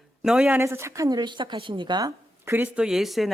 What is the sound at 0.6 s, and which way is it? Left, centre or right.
Speech, right.